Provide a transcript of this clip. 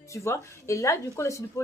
Tu vois. Et là, du coup, on est sur du